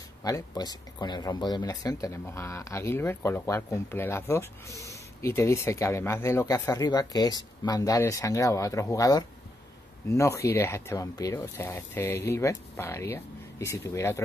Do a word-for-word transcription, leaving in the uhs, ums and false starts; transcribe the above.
¿Vale? Pues con el rombo de dominación tenemos a, a Gilbert, con lo cual cumple las dos. Y te dice que además de lo que hace arriba, que es mandar el sangrado a otro jugador, no gires a este vampiro, o sea, este Gilbert pagaría, y si tuviera otro